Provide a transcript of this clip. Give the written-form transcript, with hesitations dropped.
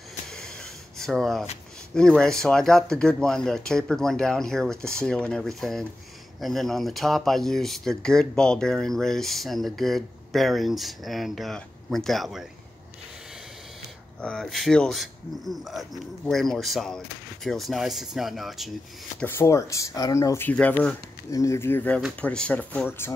So anyway, so I got the good one, the tapered one down here with the seal and everything. And then on the top, I used the good ball bearing race and the good bearings and went that way. It feels way more solid. It feels nice. It's not notchy. The forks, I don't know if you've ever, any of you have ever put a set of forks on.